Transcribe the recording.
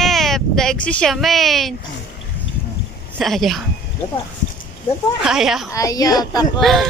Daig si Charmaine. Ayaw. Dapa. Dapa. Ayaw. Ayaw, takot.